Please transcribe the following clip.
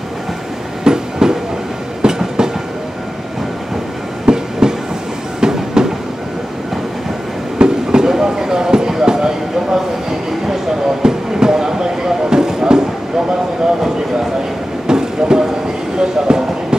4番線からご注意ください。4番線に臨時列車の空港難波行きが到着します。4番線からご注意ください。4番線に臨時列車の。